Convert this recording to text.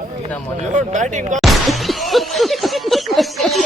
Batting.